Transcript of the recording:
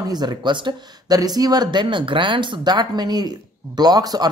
His request, the receiver then grants that many blocks or